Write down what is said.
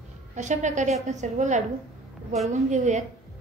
अशा प्रकारे आपण सर्व लाडू वळवून घेऊयात.